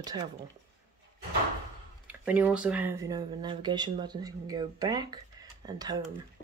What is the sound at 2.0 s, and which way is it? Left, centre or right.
Speech, centre.